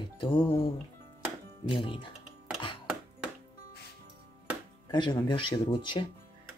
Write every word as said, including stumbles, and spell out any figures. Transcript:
To milina. Kažem vam, još je vruće.